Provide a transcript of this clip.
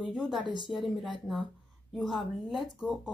You that is hearing me right now, you have let go.